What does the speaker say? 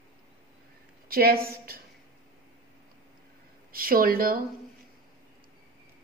Chest, shoulder.